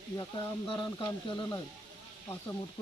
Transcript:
एका आमदारानं काम केलं नाही असं मुटकू.